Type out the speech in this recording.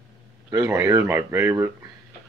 This one here is my favorite.